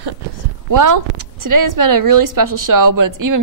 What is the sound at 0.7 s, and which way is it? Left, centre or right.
A woman's voice, right.